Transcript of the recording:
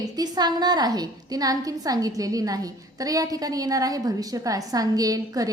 ती सांगणार आहे, तिने आणखीन सांगितलेली नाही. तर या ठिकाणी येणार आहे भविष्यकाळ, सांगेल, करेल.